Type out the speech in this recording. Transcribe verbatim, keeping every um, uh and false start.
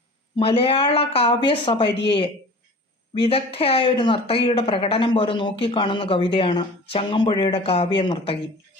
മലയാള കാവ്യസപര്യയെ വിദഗ്ധയായ ഒരു നർത്തകിയുടെ പ്രകടനം പോലെ നോക്കിക്കാണുന്ന കവിതയാണ് ചങ്ങമ്പുഴയുടെ കാവ്യനർത്തകി.